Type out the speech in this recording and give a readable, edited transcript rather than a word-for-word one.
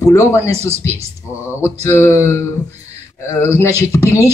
Маніпульоване суспільство. От, значить, північна.